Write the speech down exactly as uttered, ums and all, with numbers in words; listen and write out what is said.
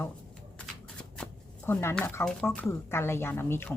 คนนั้นน่ะเขาก็คือกัลยาณมิตรของ